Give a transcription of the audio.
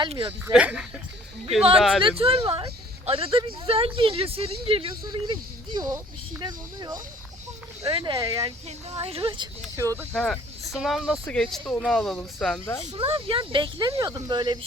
Gelmiyor bize. Bir Kendi vantilatör var. Arada bir güzel geliyor, serin geliyor. Sonra yine gidiyor. Bir şeyler oluyor. Öyle yani kendi hayrına çalışıyor. Ha, sınav nasıl geçti onu alalım senden. Sınav yani beklemiyordum böyle bir